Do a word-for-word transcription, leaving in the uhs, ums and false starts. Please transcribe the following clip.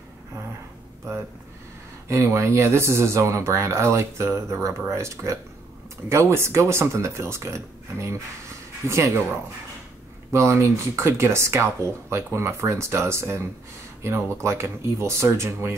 Uh, but anyway, yeah, this is a Zona brand. I like the, the rubberized grip. Go with, go with something that feels good. I mean, you can't go wrong. Well, I mean, you could get a scalpel like one of my friends does and, you know, look like an evil surgeon when he's